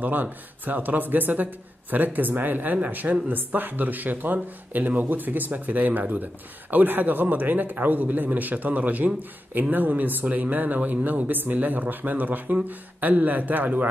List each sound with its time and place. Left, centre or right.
0.0 s a man's voice: right